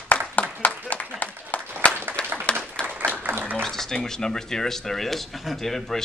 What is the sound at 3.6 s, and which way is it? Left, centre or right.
Speech, centre.